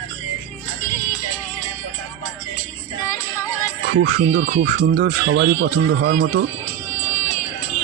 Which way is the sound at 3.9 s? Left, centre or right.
Right.